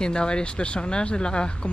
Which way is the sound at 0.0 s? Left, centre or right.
Left.